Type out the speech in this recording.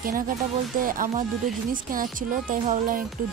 কেনাকাটা বলতে আমার দুটো জিনিস কেনার ছিল, তাই ভাবলাম একটু।